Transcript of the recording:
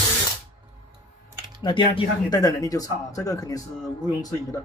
那电压低，它肯定带载能力就差啊，这个肯定是毋庸置疑的。